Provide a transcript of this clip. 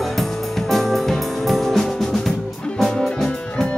(no speech)